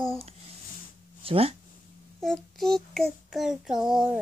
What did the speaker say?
什么？